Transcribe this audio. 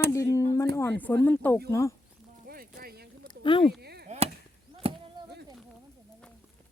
ดินมันอ่อนฝนมันตกเนาะ เอ้า